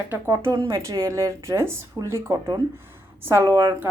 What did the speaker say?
একটা cotton ম্যাটেরিয়ালের dress, fully cotton, salwar.